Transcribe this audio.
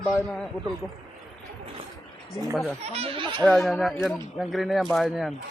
Bahay ng utol ko. Saan ba siya? Ayan, yan, yan, yan, yung green na yan, bahay niya yan.